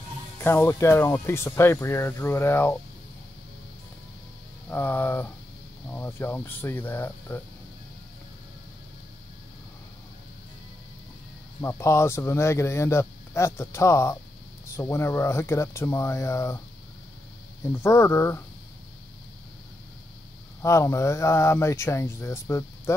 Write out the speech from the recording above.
Kind of looked at it on a piece of paper here, I drew it out. I don't know if y'all can see that, but my positive and negative end up at the top. So whenever I hook it up to my inverter, I don't know, I may change this, but